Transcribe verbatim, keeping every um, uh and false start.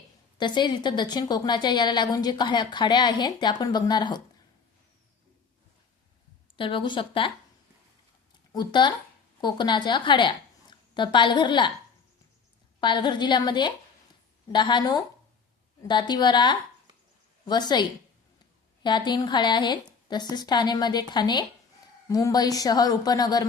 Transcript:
तसेच इथं दक्षिण कोकणाच्या याला लागून जे खाड्या खाड्या आहेत त्या आपण बघणार आहोत. तर बघू शकता, उत्तर कोकणाच्या खाड्या. तर पालघरला, पालघर जिल्ह्यामध्ये डहाणू, दातीवरा, वसई ह्या तीन खाड्या आहेत. तसेच ठाणेमध्ये ठाणे, मुंबई शहर उपनगर.